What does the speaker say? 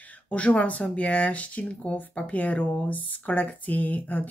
Użyłam sobie ścinków papieru z kolekcji.